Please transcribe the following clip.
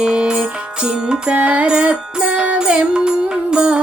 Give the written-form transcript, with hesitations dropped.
ಚಿಂತರತ್ನವೆಂಬ.